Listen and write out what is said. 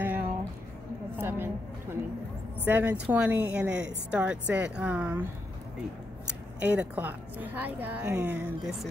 Now 7:20. 7:20, and it starts at 8 o'clock. Say hi, guys. And this